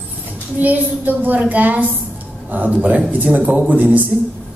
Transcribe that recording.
Близо до Бургас. А, добре. И ти на колко години си?